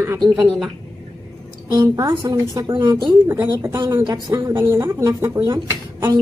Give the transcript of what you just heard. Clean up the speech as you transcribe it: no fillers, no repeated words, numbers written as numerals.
Ating vanilla. Ayan po, so na-mix na po natin. Maglagay po tayo ng drops ng vanilla. Enough na po yun. Para